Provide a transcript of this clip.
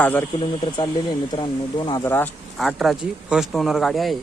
1000 kilometre चाललेली आहे मित्रांनो. 2018ची फर्स्ट ओनर गाडी आहे.